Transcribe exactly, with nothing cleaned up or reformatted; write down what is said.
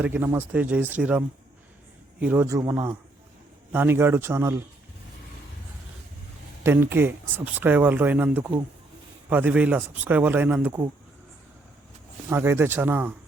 అందరికీ నమస్తే, జై శ్రీరామ్. ఈరోజు మన నానిగాడు ఛానల్ టెన్ కే సబ్స్క్రైబర్లు అయినందుకు, పదివేల సబ్స్క్రైబర్లు అయినందుకు నాకైతే చాలా.